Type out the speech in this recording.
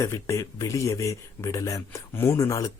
விட்டு வெளியவே விடல. 3 நாளுக்கு.